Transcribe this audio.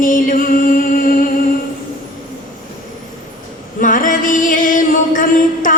മറവിയിൽ മുഖം.